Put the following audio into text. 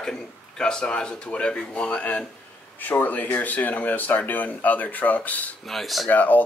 I can customize it to whatever you want, and shortly here soon I'm going to start doing other trucks. Nice. I got all